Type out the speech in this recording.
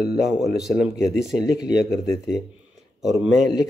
अलैहि वसल्लम की हदीसें लिख लिया करते थे और मैं लिख।